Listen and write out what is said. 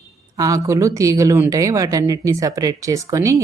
ఆకులు తీగలు ఉంటాయి, వాటన్నిటిని సపరేట్ చేసుకొని.